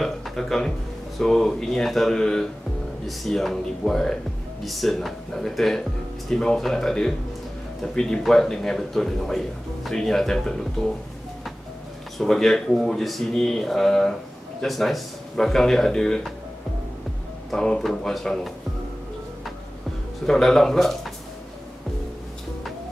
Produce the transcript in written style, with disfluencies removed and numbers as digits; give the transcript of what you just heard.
Belakang ni. So ini antara jersey yang dibuat decent lah. Nak kata istimewa sangat tak ada, tapi dibuat dengan betul, dengan baik lah. So ini adalah template Lotto. So bagi aku jersey ni just nice. Belakang dia ada Taman Perubahan Selangor. So tengok dalam pula.